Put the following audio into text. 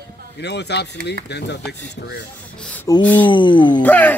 You know what's obsolete? Denzel Dixon's career. Ooh.